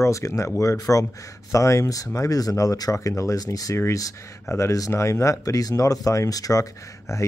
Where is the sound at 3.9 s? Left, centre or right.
Left.